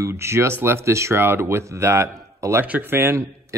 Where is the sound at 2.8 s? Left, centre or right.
Right.